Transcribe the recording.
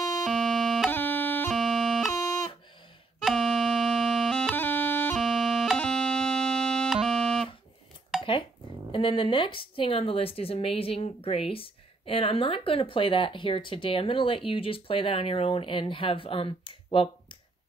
Okay, and then the next thing on the list is Amazing Grace. And I'm not going to play that here today. I'm going to let you just play that on your own and have, well,